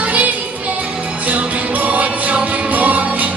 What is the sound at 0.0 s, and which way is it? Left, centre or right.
Music, right.